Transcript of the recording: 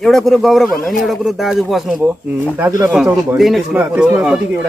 एउटा कुरो गौरव भन्दा पनि एउटा कुरो दाजु बस्नुभयो, दाजुलाई बचाउनु भयो, त्यही नै ठुलो कुरो। त्यसमा कतिको एउटा।